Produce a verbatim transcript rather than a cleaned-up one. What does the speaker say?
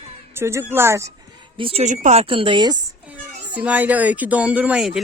Çocuklar, biz çocuk parkındayız. Simay ile Öykü dondurma yedi.